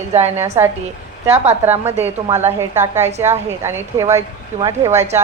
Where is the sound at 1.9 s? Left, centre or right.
Right.